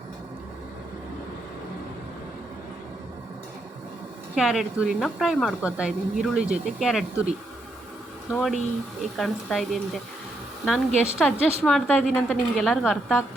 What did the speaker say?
Carrot ತುರಿನ fry ಮಾಡ್ಕೋತಾ ಇದ್ದೀನಿ. ಈರುಳ್ಳಿ ಜೊತೆ ಕ್ಯಾರೆಟ್ ತುರಿ ನೋಡಿ ಹೇಗೆ ಕಾಣಿಸ್ತಾ ಇದೆ ಅಂತೆ. ನನಗೆ ಎಷ್ಟು ಅಡ್ಜಸ್ಟ್ ಮಾಡ್ತಾ ಇದ್ದೀನಿ ಅಂತ ನಿಮ್ಗೆಲ್ಲರಿಗೂ ಅರ್ಥ ಆಗ್ತಾ.